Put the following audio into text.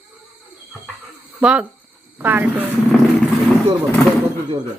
बघ कार्टून. खुर्चीवर बस, बस, बस खुर्चीवर.